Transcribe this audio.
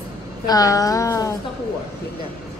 Fermenting, so stop working.